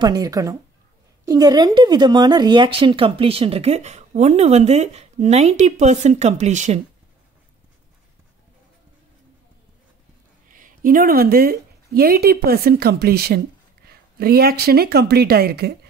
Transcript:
பண்ணியிருக்கணும். இங்கே ரெண்டு விதமான ரியாக்ஷன் கம்ப்ளீஷன் இருக்குது. ஒன்று வந்து 90% கம்ப்ளீஷன், இன்னொன்று வந்து 80% கம்ப்ளீஷன். ரியாக்ஷனே கம்ப்ளீட் ஆகிருக்கு.